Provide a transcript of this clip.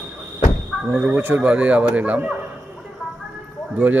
15 বছর বাদে আবার এলাম। 2000।